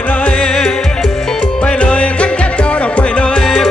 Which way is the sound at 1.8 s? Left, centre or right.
Left.